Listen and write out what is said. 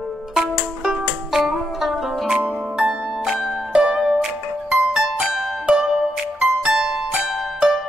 (no speech)